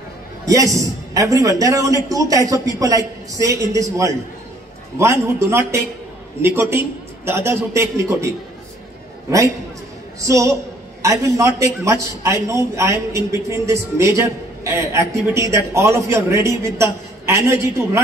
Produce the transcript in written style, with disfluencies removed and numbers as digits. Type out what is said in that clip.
Yes, everyone. There are only two types of people I say in this world. One who do not take nicotine, the others who take nicotine. Right? So, I will not take much. I know I am in between this major activity that all of you are ready with the energy to run.